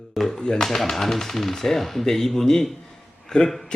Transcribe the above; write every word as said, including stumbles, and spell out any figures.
그 연세가 많은 스님이세요. 근데 이분이 그렇게.